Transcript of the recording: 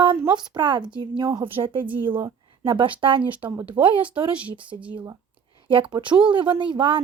Мов справді в нього вже те діло. На баштані ж тому двоє сторожів сиділо. Як почули вони Івана,